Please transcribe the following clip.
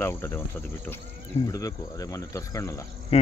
ಆಗ್ಬಿಟ್ಟದೆ ಒಂದು ಸತಿ ಬಿಟ್ಟು ಈಗ ಬಿಡಬೇಕು. ಅದೇ ಮೊನ್ನೆ ತರ್ಸ್ಕೊಂಡಲ್ಲ.